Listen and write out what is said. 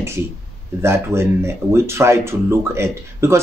That when we try to look at, because